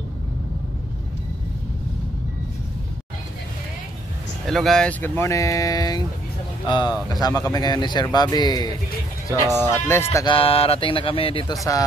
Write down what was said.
Hello guys, good morning. Oh, kasama kami ngayon ni Sir Bobby. So at least nakarating na kami dito sa